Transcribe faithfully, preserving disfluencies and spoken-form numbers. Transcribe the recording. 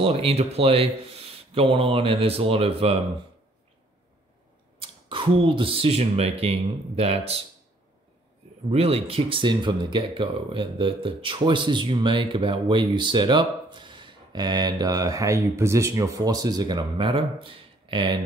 A lot of interplay going on, and there's a lot of um, cool decision making that really kicks in from the get-go. And the, the choices you make about where you set up and uh, how you position your forces are gonna matter. And